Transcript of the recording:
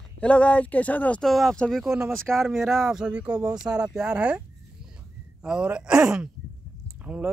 Hello guys, कैसे हो दोस्तों? आप सभी को नमस्कार मेरा, आप सभी को बहुत सारा प्यार है। और हम लोग।